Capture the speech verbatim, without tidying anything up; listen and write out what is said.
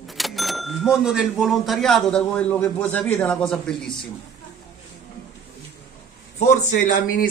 Il mondo del volontariato, da quello che voi sapete, è una cosa bellissima. Forse l'amministrazione